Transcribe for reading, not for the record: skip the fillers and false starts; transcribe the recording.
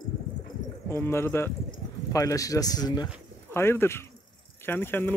Onları da paylaşacağız sizinle. Hayırdır? Kendi kendine.